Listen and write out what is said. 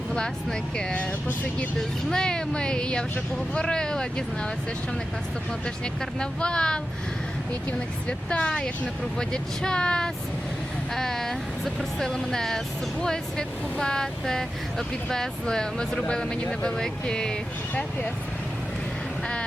Власники, посидіти з ними. І я вже поговорила, дізналася, що в них наступного тижня карнавал, які в них свята, як вони проводять час. Запросили мене з собою святкувати, підвезли, ми зробили мені невеликий. Gracias.